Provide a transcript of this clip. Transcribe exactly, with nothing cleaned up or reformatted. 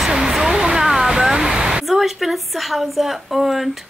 Schon so Hunger habe. So, ich bin jetzt zu Hause und